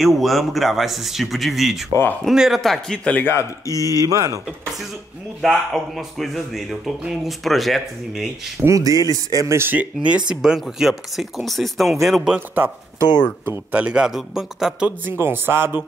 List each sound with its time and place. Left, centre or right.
0.0 s speech: centre
3.0 s speech: centre
3.3 s speech: left
4.1 s speech: right
5.4 s speech: centre
8.6 s speech: right
9.6 s speech: right
9.9 s speech: centre
12.4 s a man's voice: right; by 14.9 s centre
15.0 s speech: right